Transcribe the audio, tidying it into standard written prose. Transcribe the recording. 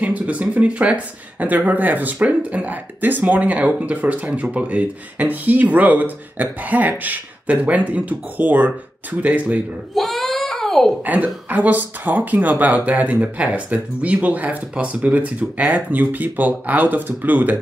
Came to the Symfony tracks and they heard I have a sprint. And this morning I opened the first time Drupal 8. And he wrote a patch that went into core 2 days later. Wow! And I was talking about that in the past, that we will have the possibility to add new people out of the blue that